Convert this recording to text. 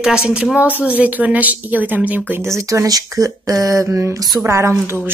Atrás tem tremoços, azeitonas e ali também tem um bocadinho de azeitonas que sobraram do